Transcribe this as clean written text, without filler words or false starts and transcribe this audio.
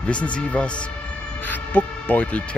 Wissen Sie, was Spuckbeutel